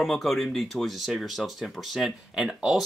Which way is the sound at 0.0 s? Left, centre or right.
Centre.